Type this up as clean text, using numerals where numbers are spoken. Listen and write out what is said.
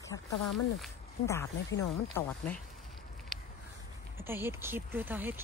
คักแต่ว่ามันดาบไหมพี่น้อง มันตอดไหม แต่เฮ็ดคลิปอยู่ แต่เฮ็ด